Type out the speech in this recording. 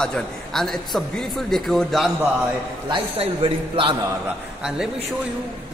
And it's a beautiful decor done by Lifestyle Wedding Planner. And let me show you.